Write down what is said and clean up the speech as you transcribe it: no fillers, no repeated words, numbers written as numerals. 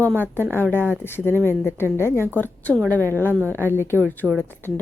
അപ്പോൾ മത്തൻ അവിടെ ആവശ്യത്തിന് വെന്തിട്ടുണ്ട്. ഞാൻ കുറച്ചും കൂടെ വെള്ളം അതിലേക്ക് ഒഴിച്ചു കൊടുത്തിട്ടുണ്ട്.